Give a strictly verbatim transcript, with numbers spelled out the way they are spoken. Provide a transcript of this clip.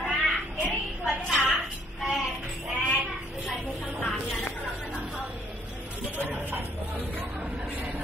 แกได้กี่ขวดจ๊ะแปดแปดใส่มุกน้ำตาลเนี่ยแล้วก็เราก็ต้องเข้าเลย